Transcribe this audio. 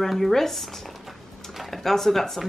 Around your wrist. I've also got some